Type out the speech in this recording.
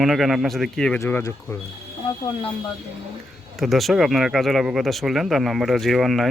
মনে করেন আপনার সাথে কীভাবে যোগাযোগ করবে? আমার ফোন নাম্বার দেবো। তো দর্শক, আপনারা কাজল আপুর কথা শুনলেন, তার নাম্বারটা 019।